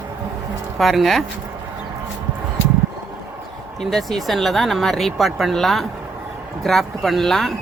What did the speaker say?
பாருங்கள், இந்த சீசனில் தான் நம்ம ரீபாட் பண்ணலாம், கிராஃப்ட் பண்ணலாம்.